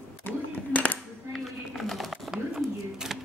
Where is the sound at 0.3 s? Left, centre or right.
Left.